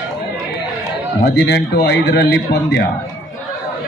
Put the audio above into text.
18-5ರಲ್ಲಿ ಪಂದ್ಯ.